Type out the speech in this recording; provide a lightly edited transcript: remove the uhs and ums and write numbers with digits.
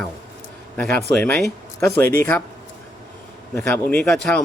นะครับ สวยไหมก็สวยดีครับ นะครับองค์นี้ก็เช่า